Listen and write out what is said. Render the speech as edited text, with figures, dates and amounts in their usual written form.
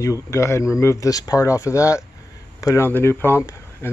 You go ahead and remove this part off of that, put it on the new pump, and